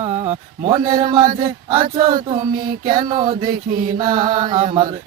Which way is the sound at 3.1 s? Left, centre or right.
Centre.